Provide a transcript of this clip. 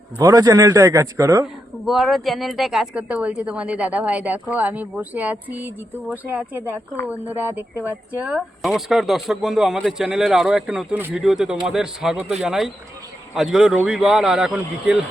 বড় চ্যানেলটায় কাজ করো। বড় চ্যানেলটায় কাজ করতে বলছে তোমাদের দাদা ভাই। দেখো আমি বসে আছি, জিতু বসে আছে, দেখো বন্ধুরা দেখতে পাচ্ছ। নমস্কার দর্শক বন্ধু, আমাদের চ্যানেলের আরও একটা নতুন ভিডিওতে তোমাদের স্বাগত জানাই। আজকে হলো রবিবার আর এখন বিকেল।